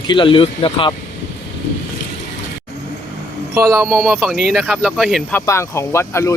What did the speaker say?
ที่ระลึกนะครับ พอเรามองมาฝั่งนี้นะครับเราก็เห็นพระปรางของวัดอรุณ